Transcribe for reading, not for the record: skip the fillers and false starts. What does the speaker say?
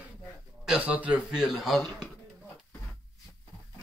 Jag satte det fel hals.